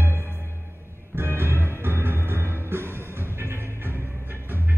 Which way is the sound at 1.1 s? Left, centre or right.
Right.